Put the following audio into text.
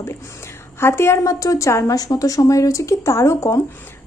হাতে আর মাত্র 4 মাস মতো সময় রয়েছে, কি তারও কম।